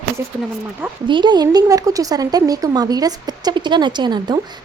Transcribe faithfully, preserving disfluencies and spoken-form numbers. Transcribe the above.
తీసేసుకున్నాం అనమాట. Video ending వరకు చూసారంటే మీకు మా వీడియోస్ పిచ్చ పిచ్చిగా నచ్చాయని అర్థం.